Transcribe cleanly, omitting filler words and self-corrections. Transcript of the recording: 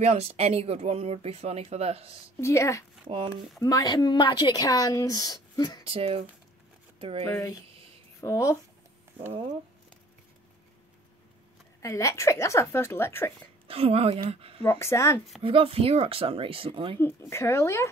Be honest, any good one would be funny for this. Yeah. 1. My magic hands. 2, 3, 3, 4. 4. Electric. That's our first electric. Oh, wow, yeah. Roxanne. We've got a few Roxanne recently. Kirlia?